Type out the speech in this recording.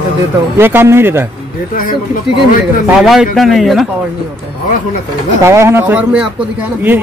देता हूँ। ये काम नहीं देता है। देता है, मतलब ठीक है, मिलेगा। पावर इतना नहीं है ना? पावर नहीं होता है। पावर होना चाहिए ना। पावर होना चाहिए। पावर में आपको दिखाया ना। ये।